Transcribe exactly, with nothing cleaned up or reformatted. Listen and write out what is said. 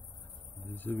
Deze.